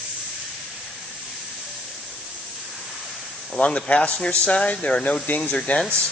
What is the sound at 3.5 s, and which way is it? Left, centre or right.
Speech, left.